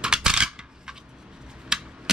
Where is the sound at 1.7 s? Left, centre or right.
Centre.